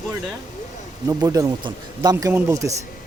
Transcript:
90টার মতন। দাম কেমন বলতেছে?